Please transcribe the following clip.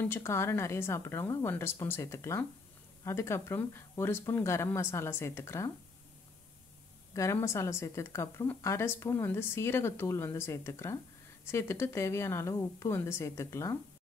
கொஞ்சம் காரம் நிறைய சாப்பிட்றவங்க 1.5 ஸ்பூன் சேர்த்துக்கலாம். அதுக்கப்புறம் 1 ஸ்பூன் கரம் மசாலா சேர்த்துக்கிறேன். கரம் மசாலா சேர்த்ததுக்கப்புறம் அரை ஸ்பூன் வந்து சீரகத்தூள் வந்து சேர்த்துக்கிறேன். சேர்த்துட்டு தேவையான அளவு உப்பு வந்து சேர்த்துக்கலாம்.